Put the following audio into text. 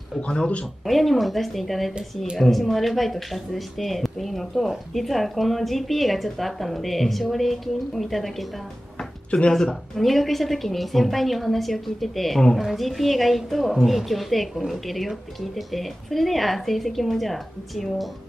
お金はどうしたの？親にも出していただいたし、私もアルバイト2つしてというのと、実はこの GPA がちょっとあったので、奨励金をいただけた。ちょっと狙ってた。入学した時に先輩にお話を聞いてて、GPA がいいといい協定校に行けるよって聞いてて、それで成績もじゃあ一応。